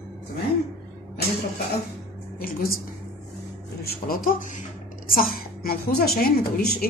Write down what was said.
تمام. هنضرب بقى الجزء الشوكولاتة صح، ملحوظة عشان ما تقوليش إيه.